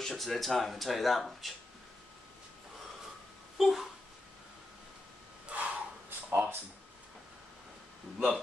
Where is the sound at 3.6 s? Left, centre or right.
Centre.